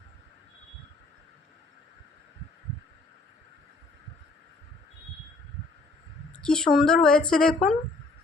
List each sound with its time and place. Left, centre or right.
6.3 s speech: centre